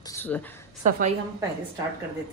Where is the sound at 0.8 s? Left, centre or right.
Centre.